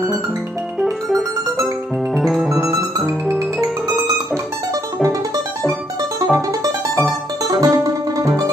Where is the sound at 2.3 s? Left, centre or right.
Centre.